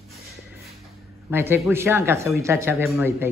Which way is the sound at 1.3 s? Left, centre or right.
Centre.